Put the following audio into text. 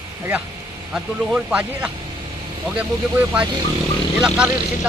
Ya, hatur nuhun Pak Haji lah. Oke, mugi-mugi Pak Haji dila karir.